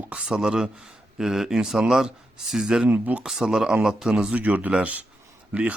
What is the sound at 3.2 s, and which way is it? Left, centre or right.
Speech, centre.